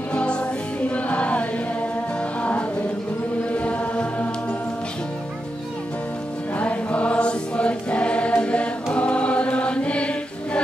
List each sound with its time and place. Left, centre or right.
0.1 s music: left
3.5 s mantra: left
6.6 s choir: left